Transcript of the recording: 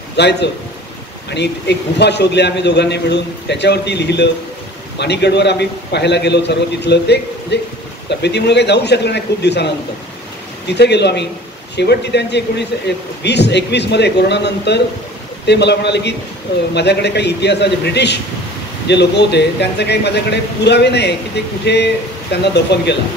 जायचं आणि एक गुफा शोधली आम्ही दोघांनी मिळून, त्याच्यावरती लिहिलं. माणिकगडवर आम्ही पाहायला गेलो सर्व तिथलं, ते म्हणजे तब्येतीमुळे काही जाऊ शकलं नाही खूप दिवसानंतर तिथे गेलो आम्ही. शेवटची त्यांची 2021मध्ये कोरोनानंतर ते मला म्हणाले की माझ्याकडे काही इतिहासाचे ब्रिटिश जे लोक होते त्यांचे काही माझ्याकडे पुरावे नाही आहे की ते कुठे त्यांना दफन केला.